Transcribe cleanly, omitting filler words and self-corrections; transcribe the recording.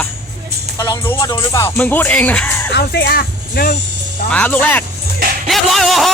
ก็ลองดูว่าโดนหรือเปล่า มึงพูดเองนะ เอาสิอ่ะหนึ่ง มาครับลูกแรก เรียบร้อยโอ้โห